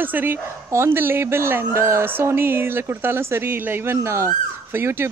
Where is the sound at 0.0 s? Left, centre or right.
Right.